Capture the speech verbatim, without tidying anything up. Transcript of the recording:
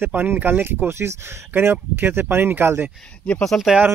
से पानी निकालने की कोशिश करें और खेत से पानी निकाल दें। ये फसल तैयार हो।